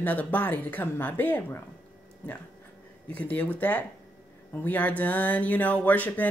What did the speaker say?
Another body to come in my bedroom. No, you can deal with that. When we are done, you know, worshiping.